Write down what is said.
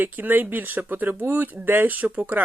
Які найбільше потребують дещо покращення.